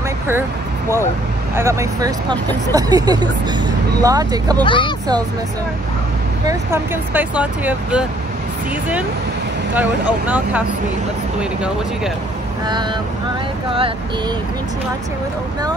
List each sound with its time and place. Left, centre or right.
0.3 s vehicle: centre
1.5 s speech: centre
4.6 s speech: centre
6.4 s speech: centre
9.8 s speech: centre